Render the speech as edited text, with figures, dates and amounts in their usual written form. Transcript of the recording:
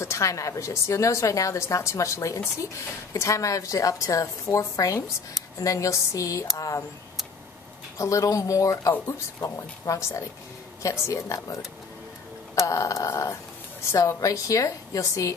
The time averages. So you'll notice right now there's not too much latency. You can time average it up to 4 frames, and then you'll see a little more. Oh, oops, wrong one, wrong setting. Can't see it in that mode. So right here, you'll see